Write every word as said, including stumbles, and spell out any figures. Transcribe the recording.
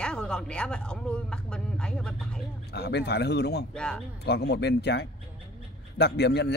Hồi còn trẻ ổng nuôi mắt bên ấy, bên phải. À, bên phải là hư đúng không? Dạ. Còn có một bên trái. Đặc điểm nhận.